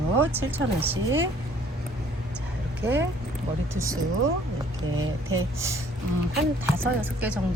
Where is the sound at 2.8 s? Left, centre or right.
Centre.